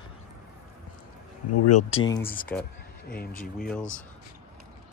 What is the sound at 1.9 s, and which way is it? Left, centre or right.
Speech, centre.